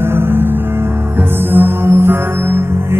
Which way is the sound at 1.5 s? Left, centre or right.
Right.